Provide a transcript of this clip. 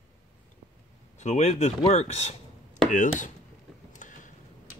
So the way that this works is